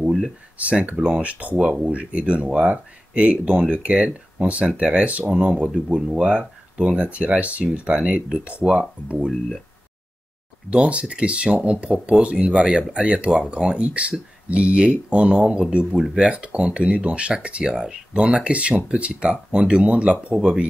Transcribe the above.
Boules, 5 blanches, 3 rouges et 2 noires, et dans lequel on s'intéresse au nombre de boules noires dans un tirage simultané de 3 boules. Dans cette question, on propose une variable aléatoire grand X liée au nombre de boules vertes contenues dans chaque tirage. Dans la question petit a, on demande la probabilité.